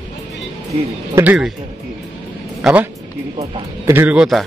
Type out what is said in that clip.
Kediri. Kediri. Apa? Kediri Kota. Kediri Kota.